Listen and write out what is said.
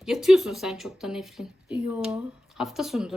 Yatıyorsun sen çoktan Eflin. Yo. Hafta sonudur.